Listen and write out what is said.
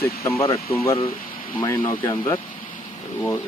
सितंबर अक्टूबर महीनों के अंदर वो।